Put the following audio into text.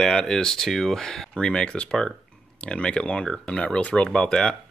That is to remake this part and make it longer. I'm not real thrilled about that.